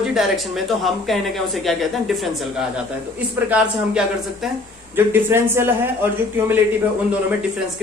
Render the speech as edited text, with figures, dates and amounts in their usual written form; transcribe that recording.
Direction में, तो हम कहीं ना कहीं उसे क्या कहते हैं, डिफरेंशियल कहा जाता है। तो इस प्रकार से हम क्या कर सकते हैं, जो डिफरेंशियल है और जो क्यूमुलेटिव है उन दोनों में डिफरेंस।